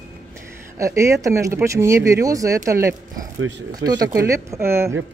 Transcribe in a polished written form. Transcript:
И это, между прочим, не береза, это леп. Кто такой леп? Леп.